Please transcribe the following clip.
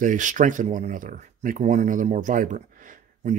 They strengthen one another, make one another more vibrant. When